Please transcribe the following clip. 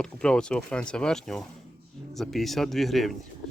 Купляв оцього франця верхнього за 52 гривні.